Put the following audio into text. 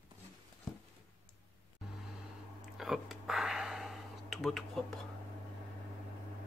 Hop, tout beau, tout propre.